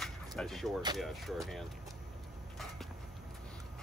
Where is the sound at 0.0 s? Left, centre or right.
Centre.